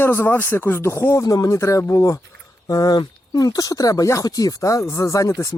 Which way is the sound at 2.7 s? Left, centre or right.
Left.